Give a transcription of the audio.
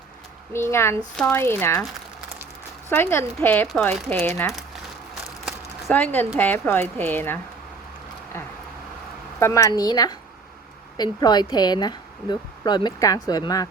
มีงานสร้อยนะ สร้อยเงินแท้พลอยแท้นะ สร้อยเงินแท้พลอยแท้นะ อ่ะ ประมาณนี้นะ เป็นพลอยแท้นะ ดูพลอยเม็ดกลางสวยมาก